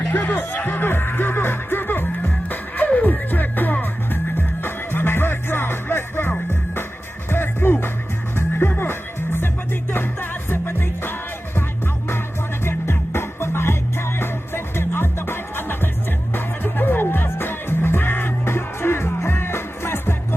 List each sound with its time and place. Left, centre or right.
0.0 s music: left
12.6 s music: left